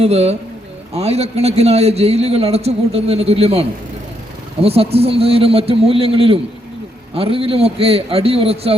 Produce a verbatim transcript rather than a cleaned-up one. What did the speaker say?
ആയിരക്കണക്കിനായ ജയിലുകൾ അടച്ചുപൂട്ടുന്നതിന് തുല്യമാണ്. അപ്പോൾ സത്യസന്ധതയിലും മറ്റു മൂല്യങ്ങളിലും അറിവിലുമൊക്കെ അടിയുറച്ച.